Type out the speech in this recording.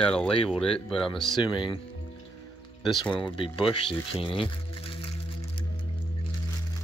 I'd have labeled it, but I'm assuming this one would be bush zucchini.